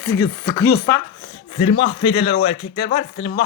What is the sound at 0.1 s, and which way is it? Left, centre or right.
Speech, centre.